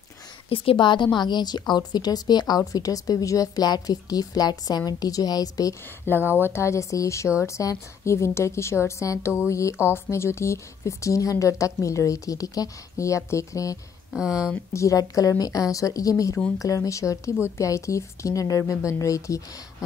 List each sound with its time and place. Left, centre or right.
0.8 s a woman's voice: left
6.1 s a woman's voice: left
14.1 s speech: centre
14.7 s a woman's voice: left